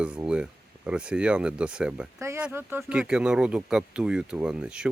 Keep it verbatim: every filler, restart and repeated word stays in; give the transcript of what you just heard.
Росіяни до себе. Та я ж ото ж Скільки народу катують вони. Що